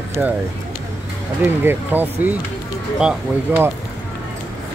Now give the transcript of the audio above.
Okay, I didn't get coffee, but we got